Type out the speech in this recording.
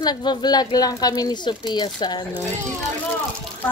Nagva-vlog lang kami ni Sophia sa ano.